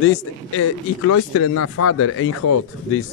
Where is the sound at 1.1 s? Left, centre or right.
Left.